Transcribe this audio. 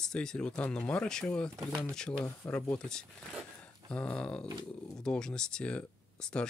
Представитель вот Анна Марычева тогда начала работать в должности старшего.